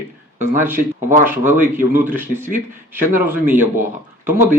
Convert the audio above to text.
Значить, ваш великий внутрішній світ ще не розуміє Бога, тому